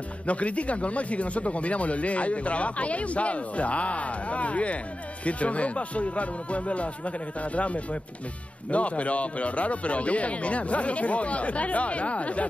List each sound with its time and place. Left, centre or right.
0.3 s speech: left